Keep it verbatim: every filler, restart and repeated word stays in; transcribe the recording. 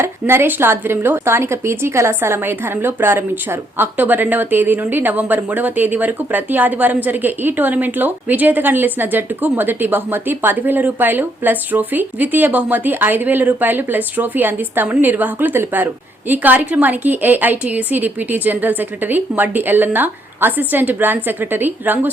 నరేష్ ఆధ్వర్యంలో స్థానిక పీజీ కళాశాల మైదానంలో ప్రారంభించారు. అక్టోబర్ రెండవ తేదీ నుండి నవంబర్ మూడవ తేదీ వరకు ప్రతి ఆదివారం జరిగే ఈ టోర్నమెంట్ లో విజేతగా నిలిచిన జట్టుకు మొదటి బహుమతి పదివేల రూపాయలు ప్లస్ ట్రోఫీ, ద్వితీయ బహుమతి ఐదు వేల రూపాయలు ప్లస్ ట్రోఫీ అందిస్తామని నిర్వాహకులు తెలిపారు. ఈ కార్యక్రమానికి A I T U C deputy general secretary Maddi Ellanna, assistant branch secretary రంగు.